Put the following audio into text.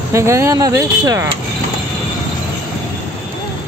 Gana derecha.